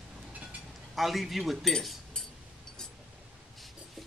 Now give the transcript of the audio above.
I leave you with this.